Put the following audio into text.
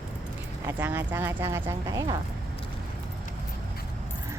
아장아장아장아장 가요.